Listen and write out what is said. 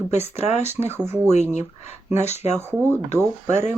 Безстрашних воїнів на шляху до перемоги.